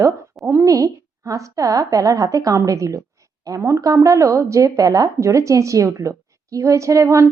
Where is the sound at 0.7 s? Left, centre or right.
Right.